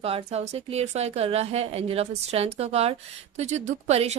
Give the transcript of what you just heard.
Card था उसे clarify कर रहा है angel of strength का कार्ड। तो जो दुख परेशानी।